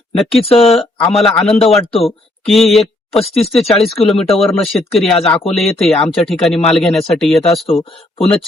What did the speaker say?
नक्कीच आम्हाला आनंद वाटतो की एक 35 ते 40 किलोमीटरवरनं शेतकरी आज अकोले येथे आमच्या ठिकाणी माल घेण्यासाठी येत असतो. पुनश्च.